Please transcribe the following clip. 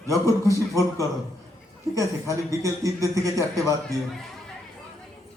যখন খুশি ফোন করো, ঠিক আছে? খালি বিকেল 3টে থেকে 4টে বাদ দিয়ে।